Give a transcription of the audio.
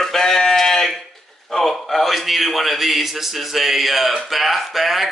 Bag. Oh, I always needed one of these. This is a bath bag.